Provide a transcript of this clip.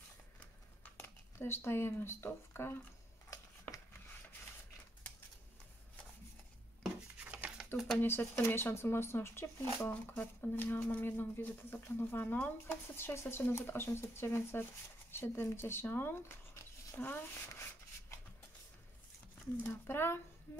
Też dajemy stówkę. Tu pewnie się w tym miesiącu mocno szczypi, bo akurat będę miała, mam jedną wizytę zaplanowaną. 500, 600, 700, 800, 970. Tak. Dobra.